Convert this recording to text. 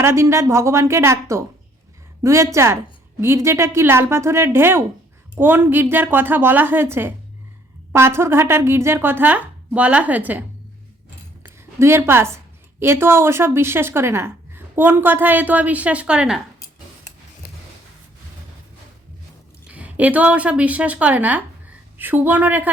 সারাদিন রাত ভগবানকে ডাকতো। 2-4, গির্জাটা কি লাল পাথরের ঢেউ? কোন গির্জার কথা বলা হয়েছে? পাথরঘাটার গির্জার কথা বলা হয়েছে। 2-5, এতোয়া ওসব বিশ্বাস করে না। কোন কথা এতোয়া বিশ্বাস করে না? এতোয়া ওসব বিশ্বাস করে না। সুবর্ণরেখা।